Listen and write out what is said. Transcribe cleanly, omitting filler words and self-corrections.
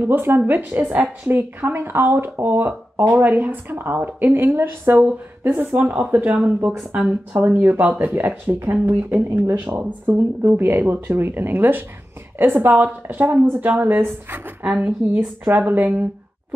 Russland, which is actually coming out or already has come out in English. So this is one of the German books I'm telling you about that you actually can read in English or soon will be able to read in English. It's about Stefan, who's a journalist, and he's traveling.